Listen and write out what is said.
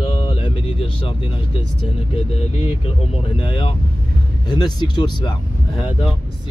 العملية ديال ال jardinage دازت هنا كذلك. الأمور هنايا، هنا ال secteur 7، هذا.